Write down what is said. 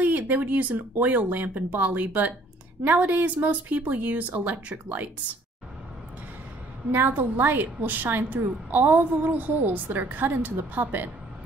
They would use an oil lamp in Bali, but nowadays most people use electric lights. Now the light will shine through all the little holes that are cut into the puppet.